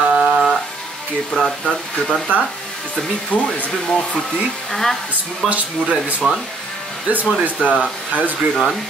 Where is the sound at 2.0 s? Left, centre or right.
Right.